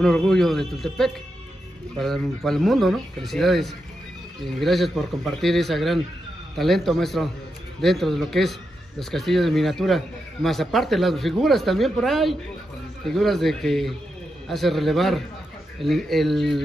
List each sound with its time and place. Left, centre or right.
0.0 s speech: centre